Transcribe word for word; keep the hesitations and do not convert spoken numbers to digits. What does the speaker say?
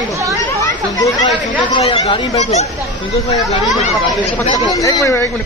संतोष भाई, संतोष भाई, आप गाड़ी में बैठो। संतोष भाई, आप गाड़ी में बैठो। एक मिनट, एक मिनट।